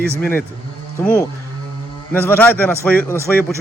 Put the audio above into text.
Її змінити. Тому не зважайте на свої почуття.